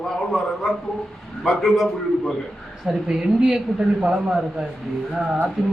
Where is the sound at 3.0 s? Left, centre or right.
Centre.